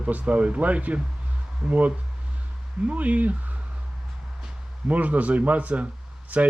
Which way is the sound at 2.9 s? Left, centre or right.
Right.